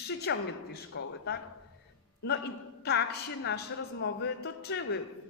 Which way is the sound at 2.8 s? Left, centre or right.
Left.